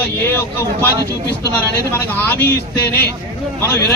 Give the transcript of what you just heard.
ఏ ఒక్క ఉపాధి చూపిస్తున్నారు అనేది మనకు హామీ ఇస్తేనే మనం.